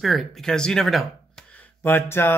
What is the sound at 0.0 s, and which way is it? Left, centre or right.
Speech, centre.